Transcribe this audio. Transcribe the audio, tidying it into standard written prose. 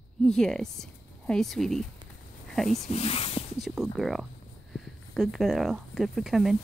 Yes. Hi, sweetie. Hi, sweetie. She's a good girl. Good girl. Good for coming.